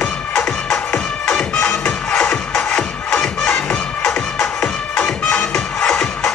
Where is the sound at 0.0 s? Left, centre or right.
Centre.